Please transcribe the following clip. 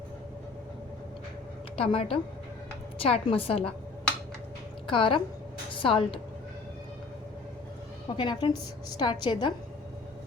Tomato, chaat masala, కారం, salt. ఓకేనా friends, start చేద్దాం.